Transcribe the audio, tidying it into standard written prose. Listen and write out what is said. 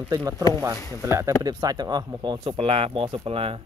ទិញមកត្រង់បាទខ្ញុំតម្លាក់តែព្រៀបសាច់ទាំងអស់បងប្អូនសុបឡាបសុបឡា។